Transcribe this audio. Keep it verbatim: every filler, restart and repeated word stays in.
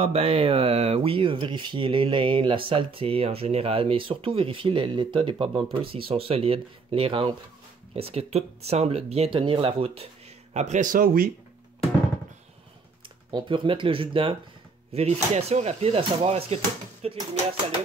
Ben euh, oui, vérifier les lanes, la saleté en général, mais surtout vérifier l'état des pop bumpers, s'ils sont solides, les rampes. Est-ce que tout semble bien tenir la route? Après ça, oui, on peut remettre le jus dedans. Vérification rapide à savoir est-ce que tout, toutes les lumières s'allument.